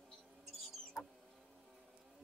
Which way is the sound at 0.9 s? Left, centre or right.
Centre.